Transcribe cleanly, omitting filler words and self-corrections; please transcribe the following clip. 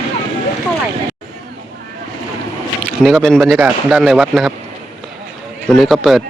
นี่ก็เป็นบรรยากาศด้านในวัดนะครับ วันนี้ก็เปิด